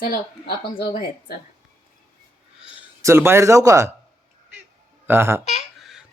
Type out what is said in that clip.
चला, आपण जाऊ बाहेर, चला. चल, बाहेर जाऊ का? हा हा.